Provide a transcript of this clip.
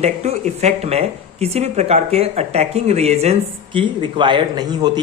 Inductive effect में किसी भी प्रकार के अटैकिंग रिएजेंट्स की रिक्वायर्ड नहीं होती।